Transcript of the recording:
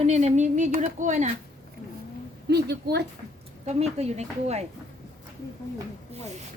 นี่เนี่ยมีดอยู่ในกล้วยนะ มีดอยู่กล้วย ก็มีดก็อยู่ในกล้วย มีดเขาอยู่ในกล้วย